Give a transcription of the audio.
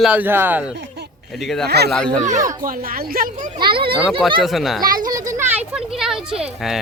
লাল ঝাল, এদিকে দেখাও লাল ঝাল। আমার কচো সোনা। লাল ঝালের জন্য আইফোন কিনা হয়েছে। হ্যাঁ।